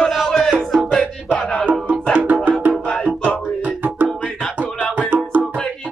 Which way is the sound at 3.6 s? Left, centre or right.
Right.